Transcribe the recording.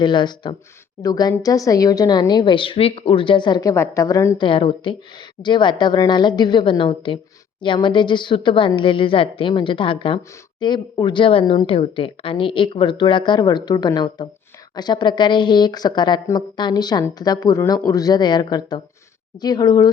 असतं. दोघांच्या संयोजनाने वैश्विक ऊर्जासारखे वातावरण तयार होते, जे वातावरणाला दिव्य बनवते. यामध्ये जे सूत बांधलेले जाते म्हणजे धागा, ते ऊर्जा बांधून ठेवते आणि एक वर्तुळाकार वर्तुळ बनवतं. अशा प्रकारे हे एक सकारात्मकता आणि शांततापूर्ण ऊर्जा तयार करतं, जी हळूहळू.